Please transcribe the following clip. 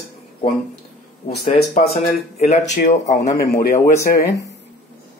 Cuando ustedes pasan el archivo a una memoria USB.